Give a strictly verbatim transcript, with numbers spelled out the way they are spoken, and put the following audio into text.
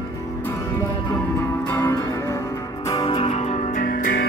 (no speech)